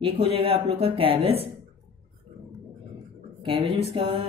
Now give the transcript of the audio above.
एक हो जाएगा आप लोग का कैबेज, कैबेज में इसका।